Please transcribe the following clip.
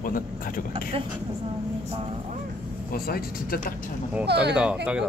이거는 가져갈게요. 네, 감사합니다. 사이즈 진짜 딱 잘 맞네. 딱이다, 딱이다.